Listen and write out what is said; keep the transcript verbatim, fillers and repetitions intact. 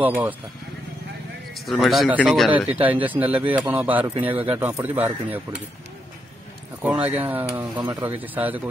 ଅବସ୍ଥା। ମେଡିସିନ କିଣିକି ଆଣିଲେ? ଟିଟା ଇଞ୍ଜେକ୍ସନ ନେଲେ ବି ଆପଣ ବାହାରୁ କିଣିବାକୁ ଏଗାର ଟଙ୍କା ପଡୁଛି, ବାହାରୁ କିଣିବାକୁ ପଡୁଛି। ଆଉ କ'ଣ ଆଜ୍ଞା, ଗଭର୍ଣ୍ଣମେଣ୍ଟର କିଛି ସାହାଯ୍ୟ?